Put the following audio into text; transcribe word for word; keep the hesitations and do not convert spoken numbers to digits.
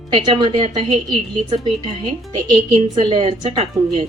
त्याच्यामध्ये आता हे इडलीचं पीठ आहे, ते एक इंच लेअरचं टाकून घ्यायचं.